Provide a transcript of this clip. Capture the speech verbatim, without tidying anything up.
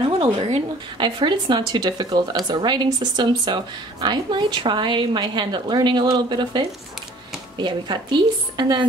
I want to learn. I've heard it's not too difficult as a writing system, so I might try my hand at learning a little bit of it. But yeah, we got these, and then